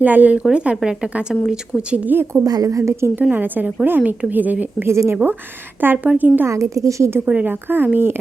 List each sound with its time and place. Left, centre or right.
0.0 s a woman's voice: centre
2.0 s a woman's voice: right
2.4 s a woman's voice: right
3.3 s a woman's voice: right
4.9 s a woman's voice: right
5.1 s a woman's voice: centre
6.5 s a woman's voice: right
7.3 s a woman's voice: right